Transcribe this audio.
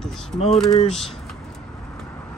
These motors.